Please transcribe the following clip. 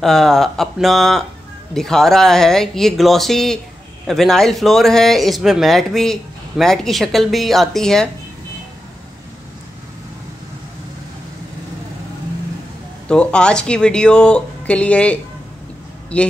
अपना दिखा रहा है। ये glossy vinyl floor है, इसमें मैट की शक्ल भी आती है। तो आज की वीडियो के लिए यही।